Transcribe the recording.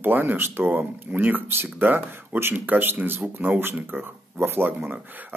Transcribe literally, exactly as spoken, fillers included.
Плане, что у них всегда очень качественный звук в наушниках, во флагманах.